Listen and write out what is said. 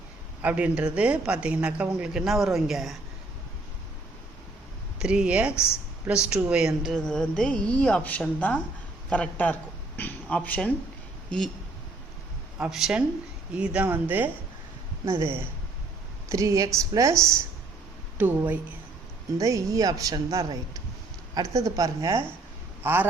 அப்படின்றது பார்த்தீங்கன்னாக்கா உங்களுக்கு என்ன வரும் இங்கே? 3x plus 2yன்றது வந்து இ ஆப்ஷன் தான் கரெக்டாக இருக்கும். ஆப்ஷன் இ தான் வந்து என்னது? 3x plus 2y. இந்த இ ஆப்ஷன் தான் ரைட். அடுத்தது பாருங்கள். ஆறாவது.